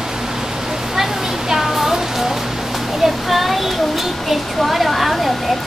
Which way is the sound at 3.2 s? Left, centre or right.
Centre.